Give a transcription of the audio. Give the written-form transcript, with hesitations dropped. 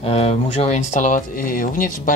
Můžou instalovat i uvnitř.